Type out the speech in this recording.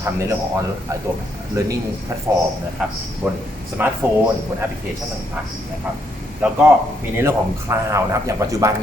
ทำในเรื่องของ ตัว learning platform นะครับบนสมาร์ทโฟน บนแอปพลิเคชันต่างๆนะครับ แล้วก็มีในเรื่องของ cloud นะครับ อย่างปัจจุบัน